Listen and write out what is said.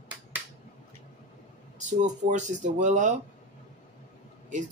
Two of Force is the Willow. Is